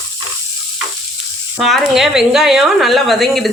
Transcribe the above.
பாருங்க, வெங்காயம் நல்லா வதங்கிடுச்சு.